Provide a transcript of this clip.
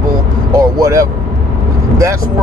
Or whatever. That's where